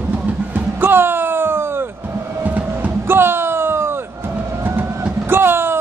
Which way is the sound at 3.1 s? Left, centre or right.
Right.